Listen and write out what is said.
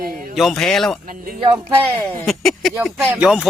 ยอมแพ้แล้ว ยอมแพ้ ยอมแพ้ ยอม